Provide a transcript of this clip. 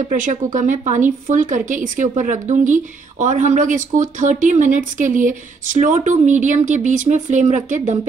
Pressure cooker में पानी full करके इसके ऊपर रख दूंगी और हम लोग इसको 30 मिनट्स के लिए slow to medium के बीच में फ्लेम रख के दम पे।